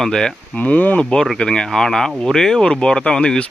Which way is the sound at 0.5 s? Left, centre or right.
Left.